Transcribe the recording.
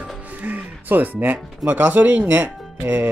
そうですね。まあガソリンね、